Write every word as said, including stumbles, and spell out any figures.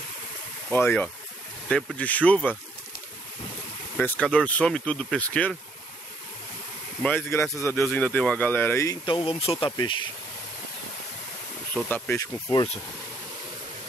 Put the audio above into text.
Olha aí, ó. Tempo de chuva. Pescador some tudo do pesqueiro. Mas graças a Deus ainda tem uma galera aí, então vamos soltar peixe. Vamos soltar peixe com força.